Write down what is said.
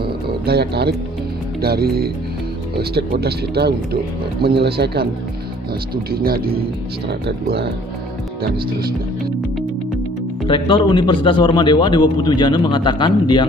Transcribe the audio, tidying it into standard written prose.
Daya tarik dari stakeholders kita untuk menyelesaikan studinya di strata 2 dan seterusnya. Rektor Universitas Warmadewa Dewa Putu Jana mengatakan dia.